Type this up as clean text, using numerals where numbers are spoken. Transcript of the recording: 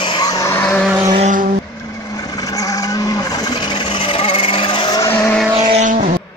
(no speech)